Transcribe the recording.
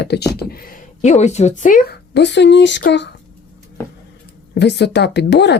І ось у цих босоніжках висота підбора.